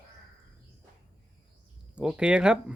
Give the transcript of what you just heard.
โอเคครับ